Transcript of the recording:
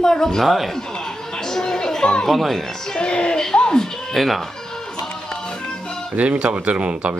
ない。半端ないね。えな。レミ食べてるもの食べ。